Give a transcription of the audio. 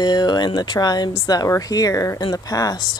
And the tribes that were here in the past.